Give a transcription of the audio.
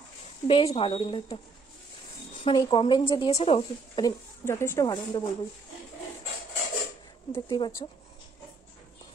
বেশ ভালো রিং লাইটটা, মানে এই কম রেঞ্জে দিয়েছে তো, মানে যথেষ্ট ভালো, আমি তো বলবোই। দেখতেই পাচ্ছ।